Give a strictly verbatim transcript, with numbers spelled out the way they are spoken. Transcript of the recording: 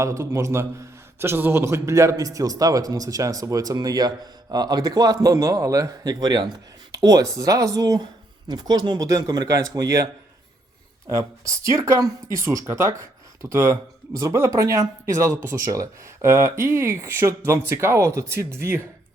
Тут можна все, що завгодно, хоч більярдний стіл ставити, ну, звичайно, собою це не є а, адекватно, но, але як варіант. Ось, зразу в кожному будинку американському є е, стірка і сушка, так? Тут е, зробили прання і зразу посушили. Е, і якщо вам цікаво, то ці дві.